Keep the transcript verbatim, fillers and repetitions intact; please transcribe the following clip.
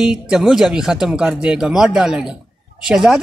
तो मुझे भी ख़त्म कर देगा, मार डालेगा। शहजादा।